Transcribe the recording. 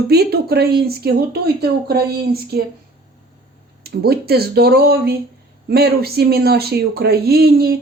Любіть українське, готуйте українське, будьте здорові, миру всім і нашій Україні.